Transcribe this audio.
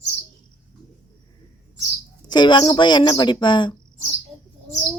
சரி, அங்கே போய் என்ன படிப்ப?